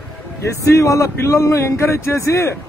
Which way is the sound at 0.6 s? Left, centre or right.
Left.